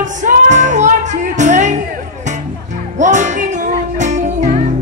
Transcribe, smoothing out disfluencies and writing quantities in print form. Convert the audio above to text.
So what you think? Walking on the moon.